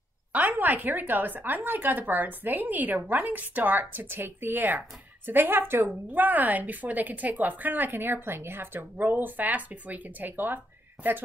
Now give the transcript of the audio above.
Unlike, here it goes, unlike other birds, they need a running start to take the air. So they have to run before they can take off, kind of like an airplane. You have to roll fast before you can take off. That's